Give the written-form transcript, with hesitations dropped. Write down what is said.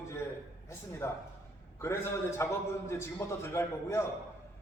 이제 했습니다. 그래서 이제 작업은 이제 지금부터 들어갈 거고요.